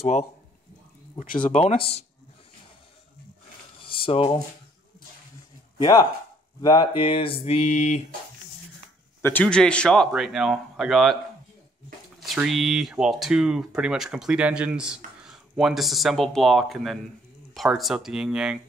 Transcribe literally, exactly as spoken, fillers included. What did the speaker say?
Well, which is a bonus. So yeah, that is the the two J shop right now. I got three, well, two pretty much complete engines, one disassembled block, and then parts out the yin yang.